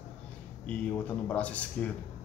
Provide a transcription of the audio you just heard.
e outra no braço esquerdo.